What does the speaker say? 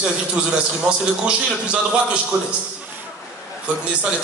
C'est un virtuose de l'instrument, c'est le gaucher le plus adroit que je connaisse. Retenez ça, les